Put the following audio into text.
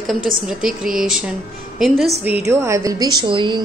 Welcome to Smrithi Creation. In this video, I will be showing